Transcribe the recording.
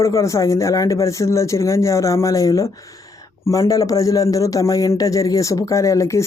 కొనసాగింది. అలాంటి పరిస్థితుల్లో చినగంజాం రామాలయంలో మండల ప్రజలందరూ తమ ఇంట జరిగే శుభకార్యాలకి